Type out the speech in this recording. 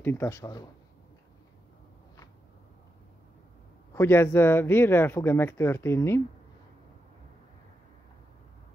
Arról. Hogy ez vérrel fog-e megtörténni?